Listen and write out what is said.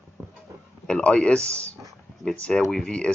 ال IS بتساوي VS.